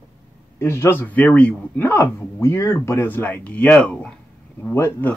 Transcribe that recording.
It's just very, not weird, but it's like, yo, what the